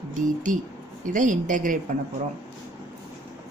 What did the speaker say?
dt. இதை integrate பண்ண போகிறோம்.